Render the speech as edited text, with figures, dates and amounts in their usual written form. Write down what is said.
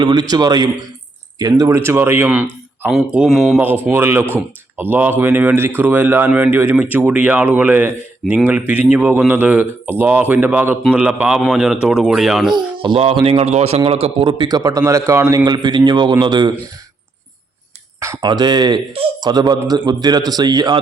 വിളിച്ചു പറയും. എന്ത് വിളിച്ചു പറയും? അൻഖൂമു മഗ്ഫൂറൻ ലക്കും. അള്ളാഹുവിന് വേണ്ടി ദിക്റ് ചൊല്ലാൻ വേണ്ടി ഒരുമിച്ച് കൂടിയ ആളുകളെ, നിങ്ങൾ പിരിഞ്ഞു പോകുന്നത് അള്ളാഹുവിന്റെ ഭാഗത്തു നിന്നുള്ള പാപമോചനത്തോടു കൂടിയാണ്. അള്ളാഹു നിങ്ങളുടെ ദോഷങ്ങളൊക്കെ പൊറുപ്പിക്കപ്പെട്ട നിലക്കാണ് നിങ്ങൾ പിരിഞ്ഞു പോകുന്നത്. അതേ, ഖദ് ബുദ്ദിലത്ത്.